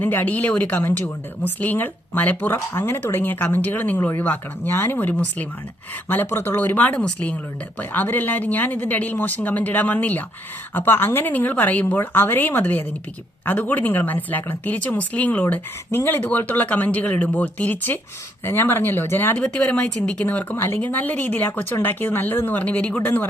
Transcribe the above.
ഇതിന്റെ അടിയിലെ ഒരു കമന്റ് കൊണ്ട് മുസ്ലിങ്ങൾ, മലപ്പുറം അങ്ങനെ തുടങ്ങിയ കമന്റുകൾ നിങ്ങൾ ഒഴിവാക്കണം. ഞാനും ഒരു മുസ്ലിമാണ്, മലപ്പുറത്തുള്ള ഒരുപാട് മുസ്ലിങ്ങളുണ്ട്. അപ്പോൾ അവരെല്ലാവരും ഞാൻ ഇതിന്റെ അടിയിൽ മോശം കമന്റ് ഇടാൻ വന്നില്ല. അപ്പോൾ അങ്ങനെ നിങ്ങൾ പറയുമ്പോൾ അവരെയും അത് വേദനിപ്പിക്കും. അതുകൂടി നിങ്ങൾ മനസ്സിലാക്കണം. തിരിച്ച് മുസ്ലിങ്ങളോട് നിങ്ങൾ ഇതുപോലത്തുള്ള കമന്റുകൾ ഇടുമ്പോൾ തിരിച്ച് ഞാൻ പറഞ്ഞല്ലോ, ജനാധിപത്യപരമായി ചിന്തിക്കുന്നവർക്കും അല്ലെങ്കിൽ നല്ല രീതിയിൽ ആ കൊച്ചുണ്ടാക്കിയത് നല്ലതെന്ന് പറഞ്ഞ് വെരി ഗുഡ് എന്ന്.